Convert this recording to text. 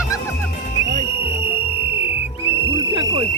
ফুলটা কই?